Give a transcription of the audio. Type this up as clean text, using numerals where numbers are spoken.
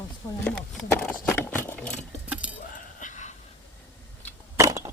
Swoją moc, zobaczcie.